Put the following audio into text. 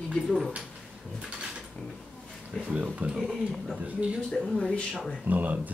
Gigit dulu. Let's will open. Eh, you use that one very sharp leh. No lah.